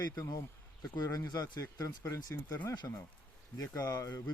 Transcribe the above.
Рейтингом такої організації, як Transparency International, яка